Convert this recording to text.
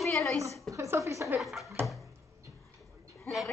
Ya lo hizo. Sofi ya lo hizo. La.